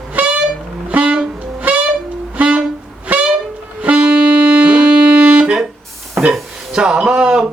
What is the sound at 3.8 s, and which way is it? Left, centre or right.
Music, right.